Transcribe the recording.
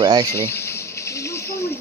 Actually.